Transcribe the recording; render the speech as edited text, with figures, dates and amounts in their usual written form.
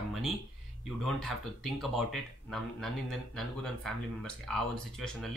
Money. You don't have to think about it. ನನ್ನಿಂದ ನನಗೂ ನನ್ನ ಫ್ಯಾಮಿಲಿ ಮೆಂಬರ್ಸ್ಗೆ ಆ ಒಂದು ಸಿಚುವೇಶನಲ್ಲಿ.